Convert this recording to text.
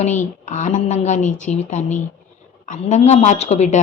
ఆనందంగా నీ జీవితాన్ని అందంగా మార్చుకో బిడ్డ.